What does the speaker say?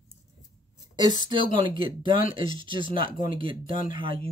It's still going to get done. It's just not going to get done how you